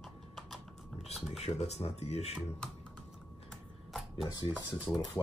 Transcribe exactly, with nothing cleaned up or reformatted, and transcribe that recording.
Let me just make sure that's not the issue. Yeah, see, it sits a little flat.